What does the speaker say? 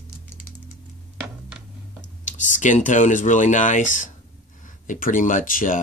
Skin tone is really nice. They pretty much